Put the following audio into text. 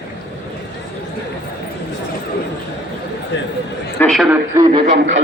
দেশনেত্রী বেগম।